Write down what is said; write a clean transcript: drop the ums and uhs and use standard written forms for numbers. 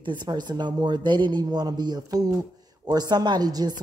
This person no more. They didn't even want to be a fool, or somebody just